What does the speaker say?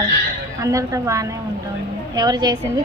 అందరితో బాగానే ఉంటాము. ఎవరు చేసింది.